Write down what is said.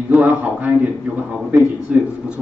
如果要好看一点，有个好的背景是也是不错。